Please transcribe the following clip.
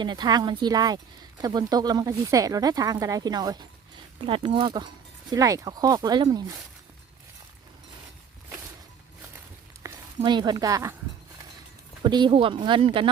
ในทางมันสิไล่ถ้าฝนตกแล้วมันก็สิแสะเราได้ทางก็ได้พี่น้องเอ้ย ลัดงัวก็สิไหลเขาคอกเลยแล้วมันนี่นะ มื้อนี้เพิ่นก็ พอดีห่วมเงินกันเนาะ